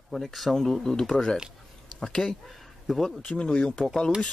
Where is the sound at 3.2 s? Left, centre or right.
Left.